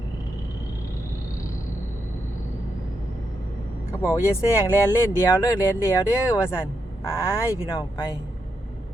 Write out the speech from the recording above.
เขาบอกอย่าแซงแล่นเลนเดียวเลยเลนเดียวเด้อว่าซั่นไปพี่น้องไป